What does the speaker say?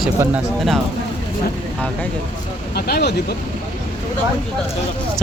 150 ना. हा काय केलं? हा काय भाव दीपक?